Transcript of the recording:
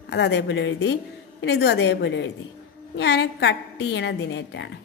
അത് അതേപോലെ എഴുതി. പിന്നെ ഇതും അതേപോലെ എഴുതി. ഞാൻ കട്ട് ചെയ്യണതിനേറ്റാണ്.